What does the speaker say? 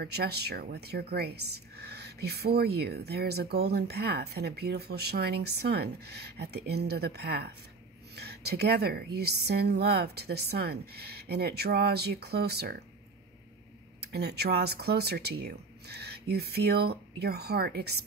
Gesture with your grace. Before you, there is a golden path and a beautiful shining sun at the end of the path. Together, you send love to the sun, and it draws you closer, and it draws closer to you. You feel your heart expand.